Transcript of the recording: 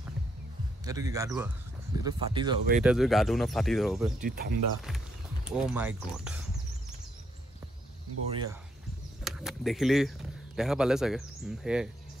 এইটো কি গা ধোৱা? এইটো ফাটি যাব এতিয়া যদি গা ধো ন, ফাটি যাব যি ঠাণ্ডা। অ' মাই গড, বঢ়িয়া। দেখিলি দেখা পালে চাগে। সেয়াই।